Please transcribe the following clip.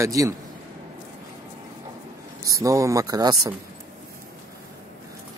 Один. С новым окрасом.